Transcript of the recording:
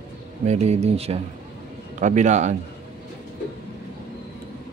May reading siya. Kabilaan.